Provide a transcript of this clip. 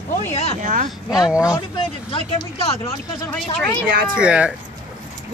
Oh, yeah. Yeah. Oh, wow. It all depends. It's like every dog. It all depends on how you train it. Yeah, that's right. Yeah.